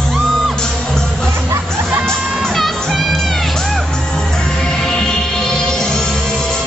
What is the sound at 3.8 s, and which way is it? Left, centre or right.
Music, left.